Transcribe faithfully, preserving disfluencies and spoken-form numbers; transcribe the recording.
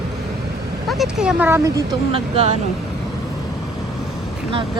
Bakit kaya marami ditong nag, ano, nag.